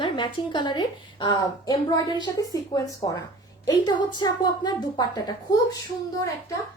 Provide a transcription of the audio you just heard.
Matching কালারের এমব্রয়ডারির সাথে sequence করা। এইটা হচ্ছে আপু আপনার দুপাট্টাটা, খুব সুন্দর একটা।